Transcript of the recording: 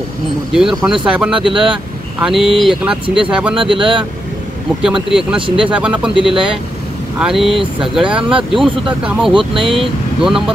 देवेंद्र फडणवीस साहेबांना दिलं आणि एकनाथ शिंदे साहेबांना दिलं, मुख्यमंत्री एकनाथ शिंदे साहेबांना पण दिलेलं आहे आणि सगळ्यांना देऊनसुद्धा कामं होत नाही. 2 नंबर.